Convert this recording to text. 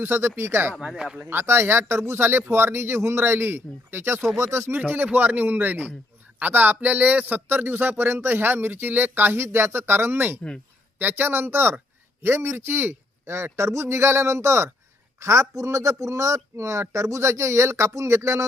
दिवसाचं पीक आहे. आता ह्या टरबूजाले फवारणी जी होऊन राहिली, त्याच्यासोबतच मिरचीले फवारणी होऊन राहिली. आता आपल्याला 70 दिवसापर्यंत ह्या मिरचीले काहीच द्यायचं कारण नाही. त्याच्यानंतर हे मिरची टरबूज निघाल्यानंतर हा पूर्णच्या पूर्ण टरबूजाचे येल कापून घेतल्यानंतर.